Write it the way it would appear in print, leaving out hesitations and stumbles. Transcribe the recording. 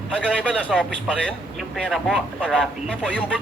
Hanggang ngayon ba nasa office pa rin? Yung pera po, Sir Raffy. Opo, yung